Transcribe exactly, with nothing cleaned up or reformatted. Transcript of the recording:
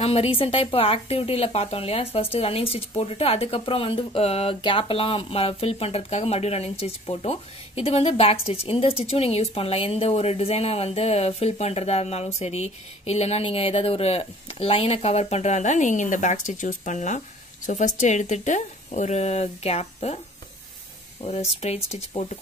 நம்ம ரீசெண்டாக இப்போ ஆக்டிவிட்டியில் பார்த்தோம் இல்லையா, first running stitch போட்டுட்டு அதுக்கப்புறம் வந்து கேப் எல்லாம் ஃபில் பண்ணுறதுக்காக மறுபடியும் ரன்னிங் ஸ்டிச் போட்டோம். இது வந்து பேக் ஸ்டிச். இந்த ஸ்டிச்சும் நீங்கள் யூஸ் பண்ணலாம். எந்த ஒரு டிசைனை வந்து ஃபில் பண்ணுறதா இருந்தாலும் சரி, இல்லைன்னா நீங்கள் ஏதாவது ஒரு லைனை கவர் பண்ணுறதா இருந்தால் நீங்கள் இந்த back stitch use பண்ணலாம். ஸோ ஃபஸ்ட்டு எடுத்துட்டு ஒரு கேப்பு ஒரு ஸ்ட்ரெயிட் ஸ்டிச் போட்டு.